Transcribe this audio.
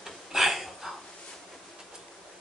나예요, 나.